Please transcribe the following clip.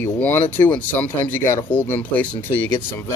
You want it to, and sometimes you got to hold it in place until you get some